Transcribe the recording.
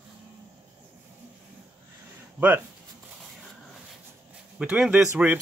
But between these ribs